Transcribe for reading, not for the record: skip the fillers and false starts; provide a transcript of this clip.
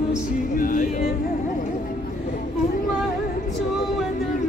10年，不问中文的。